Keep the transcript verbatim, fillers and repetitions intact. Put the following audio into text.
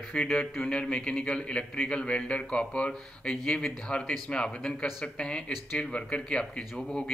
Feeder, tuner, mechanical, electrical, welder, copper, ये विद्यार्थी इसमें आवेदन कर सकते हैं। स्टील वर्कर की आपकी जॉब होगी।